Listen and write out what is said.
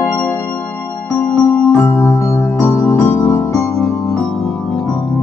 (no speech)